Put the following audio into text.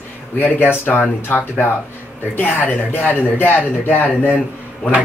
We had a guest on, he talked about their dad and their dad and their dad and their dad, and then when I